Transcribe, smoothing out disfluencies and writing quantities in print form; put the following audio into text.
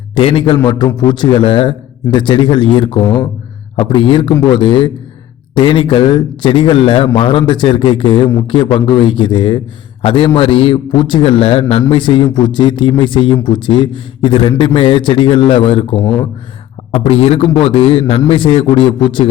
தேனீக்கள் மற்றும் பூச்சிகளை இந்த செடிகள் ஈர்க்கும். அப்படி ஈர்க்கும்போது தேனீக்கள் செடிகளில் மகரந்த சேர்க்கைக்கு முக்கிய பங்கு வகிக்குது. அதே மாதிரி பூச்சிகளில் நன்மை செய்யும் பூச்சி, தீமை செய்யும் பூச்சி, இது ரெண்டுமே செடிகளில் இருக்கும். அப்படி இருக்கும்போது நன்மை செய்யக்கூடிய பூச்சிகள்.